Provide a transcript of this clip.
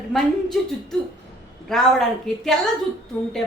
మంచి జుట్టు రావడానికి తెల్ల జుట్టు ఉంటే.